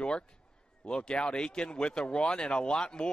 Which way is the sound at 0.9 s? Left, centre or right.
Left.